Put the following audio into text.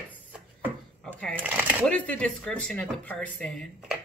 Okay. What is the description of the person?